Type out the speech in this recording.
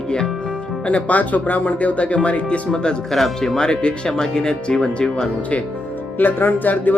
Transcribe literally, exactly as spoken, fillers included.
ગયા. અને પાછો બ્રાહ્મણ દેવતા કે મારી કિસ્મત જ ખરાબ છે, મારે ભિક્ષા માગીને જ જીવન જીવવાનું છે. એટલે ત્રણ ચાર દિવસ.